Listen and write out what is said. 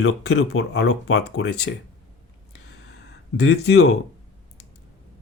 লক্ষ্যের উপর আলোকপাত করেছে। দ্বিতীয়।